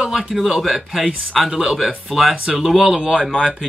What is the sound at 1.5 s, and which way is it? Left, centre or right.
Speech, centre.